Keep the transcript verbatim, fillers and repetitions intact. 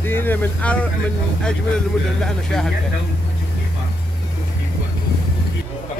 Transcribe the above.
مدينة من أر... من أجمل المدن اللي أنا شاهدتها.